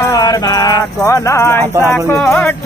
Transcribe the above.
गोलाइसाको।